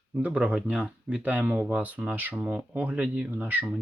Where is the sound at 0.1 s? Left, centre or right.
Centre.